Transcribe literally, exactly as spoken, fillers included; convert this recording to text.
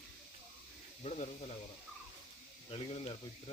ഇവിടെ നിറം സ്ഥലമാണ് കുറേ വെളിങ്ങനെ നിരപ്പ് ഇത്ര.